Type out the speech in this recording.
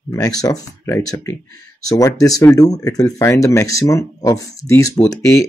Max of right subtree. So what this will do, it will find the maximum of these both A